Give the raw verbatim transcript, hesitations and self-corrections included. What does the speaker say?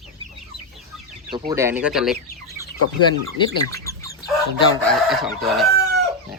ตัวผู้แดงนี่ก็จะเล็ก กว่าเพื่อนนิดหนึ่ง ย่อมกว่าไอ้สองตัวเนี่ย